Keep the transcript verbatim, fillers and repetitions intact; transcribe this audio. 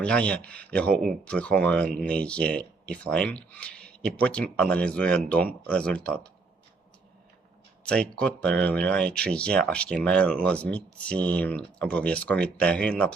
Його у прихований iframe і потім аналізує DOM результат. Цей код перевіряє, чи є в H T M L розмітці обов'язкові теги.